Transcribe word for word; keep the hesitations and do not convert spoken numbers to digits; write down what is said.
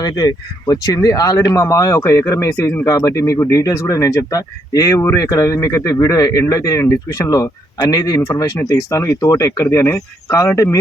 అయితే వచ్చింది. ఆల్రెడీ మా మామయ్య ఒక ఎకరం వేసేసింది కాబట్టి మీకు డీటెయిల్స్ కూడా నేను చెప్తా. ఏ ఊరు ఎక్కడ అనేది మీకైతే వీడియో ఎండ్లో అయితే నేను డిస్క్రిప్షన్లో అనేది ఇన్ఫర్మేషన్ అయితే ఇస్తాను. ఈ తోట ఎక్కడిది అనేది కావాలంటే.